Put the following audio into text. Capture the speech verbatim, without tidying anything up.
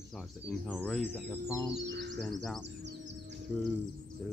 Side. So inhale, raise that left arm, extend out through the